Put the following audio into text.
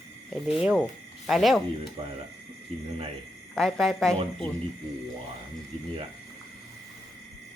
ไปเร็ว ไปเร็ว พี่ไม่ไปละกินข้างใน ไปไปไป นอนกินดีกว่ากินนี่ละ